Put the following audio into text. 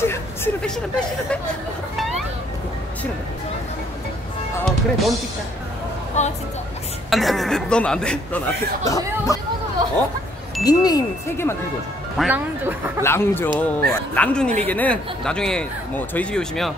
싫은데, 싫은데, 싫은데, 싫은데. 아, 그래, 넌 찍자. 아, 진짜. 안돼, 안돼, 넌 안돼, 넌 안돼. 아, 왜요? 찍어줘요. 어? 닉네임 3개만 읽어줘. 랑조. 랑조. 랑조님에게는 나중에 뭐 저희 집에 오시면.